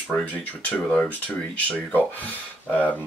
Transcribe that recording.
Sprues, each with two of those, two each. So you've got